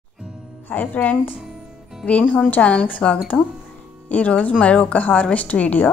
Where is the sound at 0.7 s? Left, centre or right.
Left.